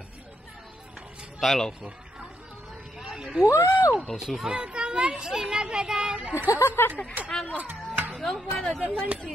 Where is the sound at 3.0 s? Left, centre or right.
Centre.